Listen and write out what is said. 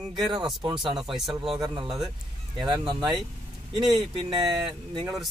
ഭയങ്കര റെസ്പോൺസാണ് ഫൈസൽ ബ്ലോഗർ എന്നുള്ളത്. ഏതായാലും നന്നായി. ഇനി പിന്നെ നിങ്ങളൊരു